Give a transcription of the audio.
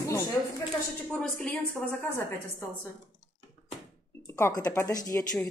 Слушай, а у тебя кошачий корм из клиентского заказа опять остался. Как это? Подожди, я что, их